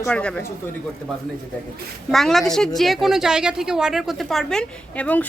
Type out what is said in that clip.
করা যাবে। সবকিছু তৈরি করতে পারবেন। এই যে দেখেন, বাংলাদেশের যে কোনো জায়গা থেকে অর্ডার করতে পারবেন এবং।